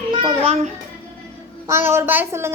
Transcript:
போதும், வாங்க வாங்க, ஒரு பாய் சொல்லுங்கள்.